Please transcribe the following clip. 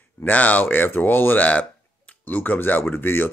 Now, after all of that, Lou comes out with a video.